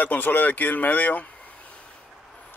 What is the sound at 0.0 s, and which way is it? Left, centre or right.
Speech, left.